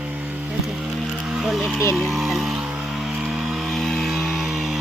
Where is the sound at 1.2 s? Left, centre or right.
Centre.